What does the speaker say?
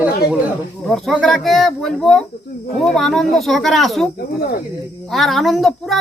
দর্শকরাকে বলবো খুব আনন্দ সহকারে আসুক আর আনন্দ পুরা।